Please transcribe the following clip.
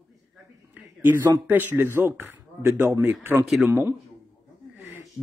Ils empêchent les autres de dormir tranquillement.